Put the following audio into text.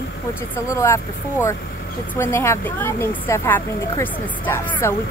Which it's a little after 4. It's when they have the evening stuff happening, the Christmas stuff. So we